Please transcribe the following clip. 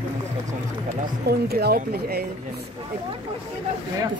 Unglaublich, ey.